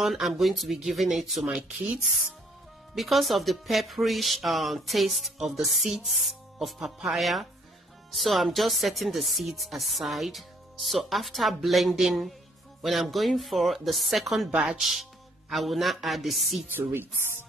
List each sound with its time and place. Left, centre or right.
0.0 s speech: centre
14.5 s speech: centre
14.8 s speech: centre
16.7 s speech: right